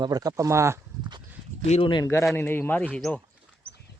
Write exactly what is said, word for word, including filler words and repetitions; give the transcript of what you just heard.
આપણે કપામાં ઈરુની ને ગરાની ને એવી મારી છે જો.